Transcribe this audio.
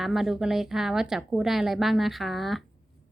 มาดูกันเลยค่ะว่าจับคู่ได้อะไรบ้างนะคะ